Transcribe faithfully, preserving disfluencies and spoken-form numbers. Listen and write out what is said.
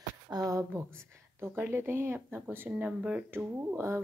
books. तो कर लेते हैं अपना question number two.